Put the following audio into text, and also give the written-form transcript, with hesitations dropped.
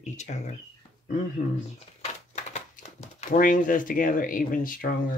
Each other. Brings us together even stronger.